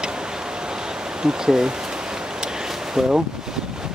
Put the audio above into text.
Okay, well,